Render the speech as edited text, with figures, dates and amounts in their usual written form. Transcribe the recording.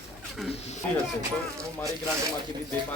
હશે તો હું મારી ગ્રાન્ટમાંથી બી 2-5.